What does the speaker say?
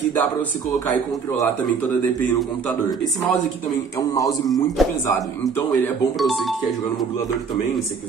Que dá pra você colocar e controlar também toda a DPI no computador. Esse mouse aqui também é um mouse muito pesado, então ele é bom pra você que quer jogar no mobilador também, você